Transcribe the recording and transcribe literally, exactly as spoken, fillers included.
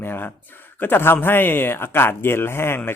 เนี่ยครับก็จะทำให้อากาศเย็นและแห้งนะ